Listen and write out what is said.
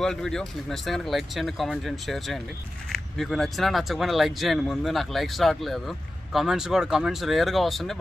ఇవాళ వీడియో మీకు నచ్చితే కనుక లైక్ చేయండి, కామెంట్ చేయండి, షేర్ చేయండి. మీకు నచ్చినా నచ్చకపోయినా లైక్ చేయండి. ముందు నాకు లైక్స్ రావట్లేదు, కామెంట్స్ కూడా రేర్గా వస్తుంది.